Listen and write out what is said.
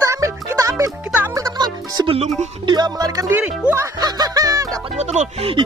Kita ambil, kita ambil, kita ambil teman-teman sebelum dia melarikan diri. Wah, dapat dua telur.